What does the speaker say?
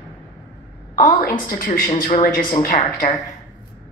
All institutions religious in character.